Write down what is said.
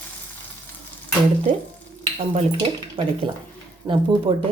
எடுத்து அம்பாளுக்கு படைக்கலாம். நான் பூ போட்டு.